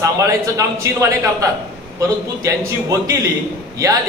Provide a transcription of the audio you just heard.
सांभाळायचं काम चीनवाले करतात, परंतु त्यांची वकिली या.